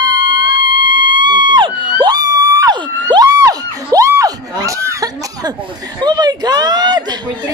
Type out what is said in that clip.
Wow! Wow! Wow! Oh my God!